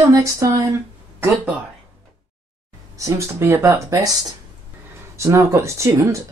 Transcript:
Till next time, goodbye. Seems to be about the best. So now I've got this tuned.